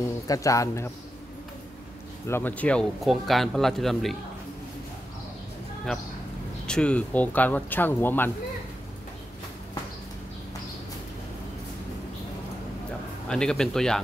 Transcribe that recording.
กระจานนะครับ เรามาเที่ยวโครงการพระราชดำริ ครับ ชื่อโครงการว่าช่างหัวมัน อันนี้ก็เป็นตัวอย่าง